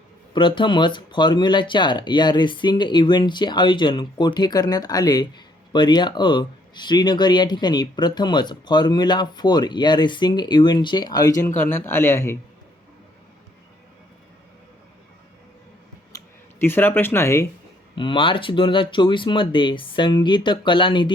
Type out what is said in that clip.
प्रथमच फॉर्म्युला 4 या रेसिंग इव्हेंटचे आयोजन कोठे करण्यात आले? पर्याय अ श्रीनगर या ठिकाणी प्रथमच फॉर्म्युला 4 या रेसिंग इव्हेंटचे आयोजन करण्यात आले आहे. तिसरा प्रश्न आहे, मार्च 2024मध्ये संगीत कलानिधी.